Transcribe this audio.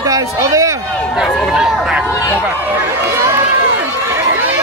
Guys, over here. Guys, back, go back.